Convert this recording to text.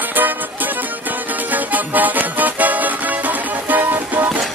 (no speech)